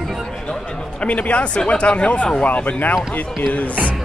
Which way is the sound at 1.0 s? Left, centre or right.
Left.